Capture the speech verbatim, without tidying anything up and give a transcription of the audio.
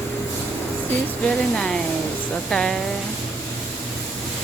She's very nice, okay?